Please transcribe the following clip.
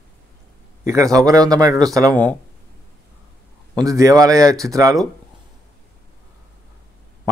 ఇక్కడ సౌకర్యవంతమైనటువంటి స్థలము ఉంది. దేవాలయ చిత్రాలు.